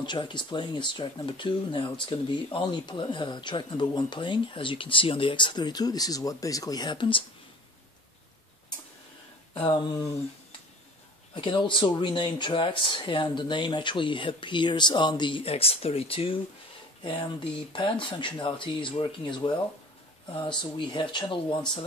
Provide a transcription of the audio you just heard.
Track is playing, it's track number 2. Now it's going to be only track number 1 playing, as you can see on the X32. This is what basically happens. I can also rename tracks, and the name actually appears on the X32, and the pan functionality is working as well. So we have channel 1